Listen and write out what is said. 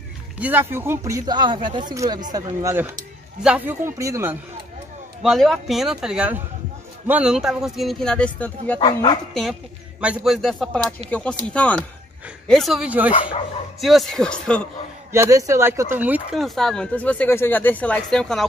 Desafio cumprido. Ah, o Rafael até segurou a bicicleta pra mim, valeu. Desafio cumprido, mano. Valeu a pena, tá ligado? Mano, eu não tava conseguindo empinar desse tanto aqui já tem muito tempo. Mas depois dessa prática que eu consegui. Então, mano, esse é o vídeo de hoje. Se você gostou, já deixa seu like, que eu tô muito cansado, mano. Então, se você gostou, já deixa seu like, se inscreve no canal.